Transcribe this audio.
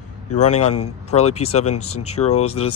You're running on Pirelli P7 Centuros. They're the